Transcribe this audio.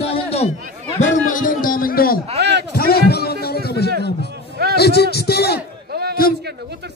Damingni ol. Bir maydon damingni ol. Tovoq polvonlarni tomosha qilamiz. Uchinchi tovoq. Kim?